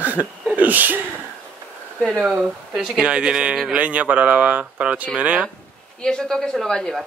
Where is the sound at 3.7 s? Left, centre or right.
Right.